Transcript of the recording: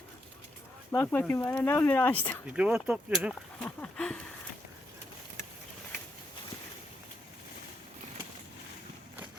Bak bakayım bana ne yapıyor ağaçta. Limon topluyorum.